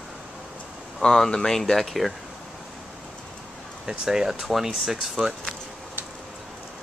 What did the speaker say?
On the main deck here. It's a 26-foot.